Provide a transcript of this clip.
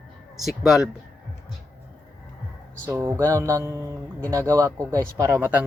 Check valve. So ganun lang ginagawa ko guys para matanggal.